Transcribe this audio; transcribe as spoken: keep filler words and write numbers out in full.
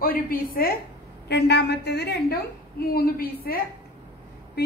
ഒരു പീസ്, രണ്ടാമത്തേത് രണ്ടും മൂന്ന് പീസ്.